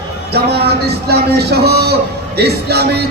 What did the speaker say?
জামাত ইসলামী সহ ইসলামী।